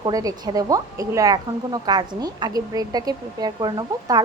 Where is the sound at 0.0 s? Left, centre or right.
Centre.